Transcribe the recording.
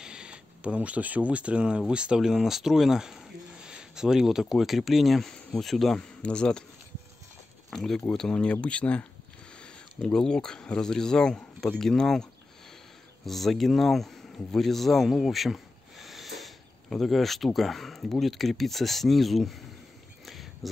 Потому что все выстроено, выставлено, настроено. Сварил вот такое крепление вот сюда, назад. Вот такое вот оно необычное. Уголок разрезал, подгинал, загинал, вырезал. Ну, в общем, вот такая штука. Будет крепиться снизу.